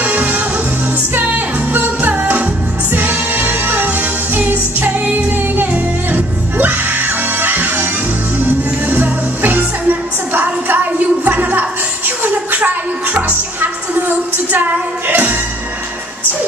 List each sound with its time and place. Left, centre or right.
0.0 s music: right
9.8 s a sound: right
12.2 s music: right